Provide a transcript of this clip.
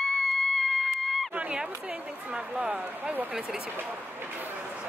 Honey, I haven't said anything to my vlog. Why are you walking into these people?